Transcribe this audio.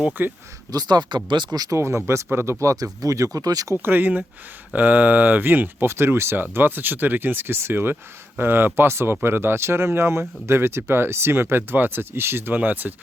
Роки. Доставка безкоштовна, без передоплати в будь-яку точку України. Він, повторюся, 24 кінські сили, пасова передача ремнями 9,5, 7,5, 20 і 6,12.